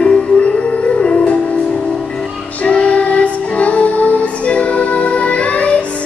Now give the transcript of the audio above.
Just close your eyes.